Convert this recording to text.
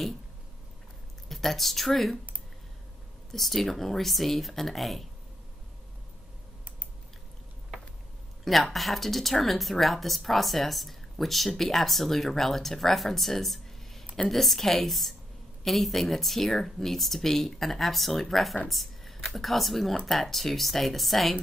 If that's true, the student will receive an A. Now, I have to determine throughout this process which should be absolute or relative references. In this case, anything that's here needs to be an absolute reference because we want that to stay the same.